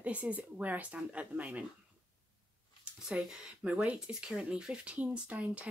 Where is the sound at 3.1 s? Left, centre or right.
Centre.